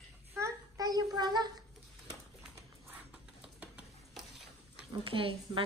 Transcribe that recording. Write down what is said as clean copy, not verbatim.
Huh? That your brother? Okay, bye.